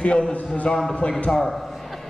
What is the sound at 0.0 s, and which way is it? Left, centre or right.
A man's voice, left.